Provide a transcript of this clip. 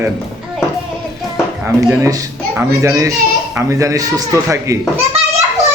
আমি জানি সুস্থ থাকি।